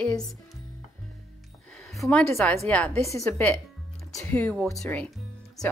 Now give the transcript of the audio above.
is, for my desires, yeah, this is a bit too watery. So